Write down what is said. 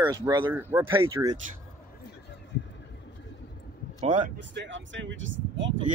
Brother. We're patriots. What? I'm saying we just walked on.